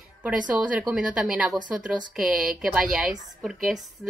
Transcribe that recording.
Por eso os recomiendo también a vosotros que vayáis, porque es